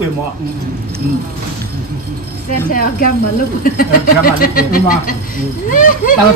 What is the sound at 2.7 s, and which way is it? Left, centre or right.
Speech, left.